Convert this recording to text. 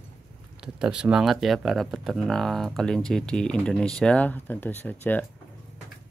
Tetap semangat ya para peternak kelinci di Indonesia, tentu saja.